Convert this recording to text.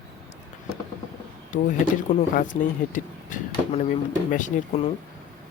তো হেডের কোনো কাজ নেই, হেডের মানে মেশিনের কোনো।